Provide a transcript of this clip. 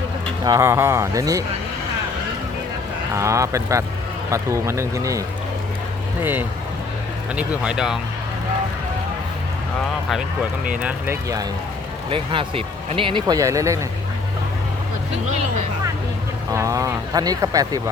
อ๋อเดี๋ยวนี้ อ๋อ เป็นปลาทูมานึ่งที่นี่ นี่ อันนี้คือหอยดอง อ๋อ ขายเป็นขวดก็มีนะ เล็กใหญ่ เล็ก50อันนี้ขวดใหญ่เล็กๆเนี่ย ครึ่งกิโลค่ะ อ๋อท่านนี้ก็80เหรอ?